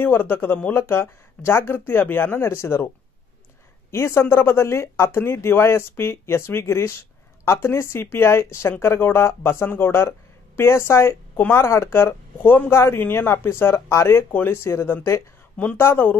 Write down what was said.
ವರ್ಧಕದ ಮೂಲಕ ಜಾಗೃತಿ ಅಭಿಯಾನ ನಡೆಸಿದರು. ಈ ಸಂದರ್ಭದಲ್ಲಿ Athani DYSP SV Girish, Athani CPI Shankaragouda Basanagoudar, PSI Kumar Hadkar, home guard union officer RA Koli ಸೇರಿದಂತೆ ಮುಂತಾದವರು.